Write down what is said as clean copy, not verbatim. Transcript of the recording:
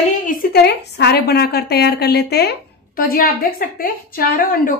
चलिए इसी तरह सारे बनाकर तैयार कर लेते हैं। तो जी आप देख सकते हैं चारों अंडों।